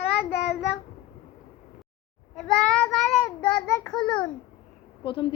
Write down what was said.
এবার তাহলে দরজা খুলুন। প্রথম।